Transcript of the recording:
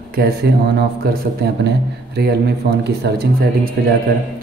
कैसे on off कर सकते हैं अपने Realme phone की सर्चिंग सेटिंग्स पे जाकर।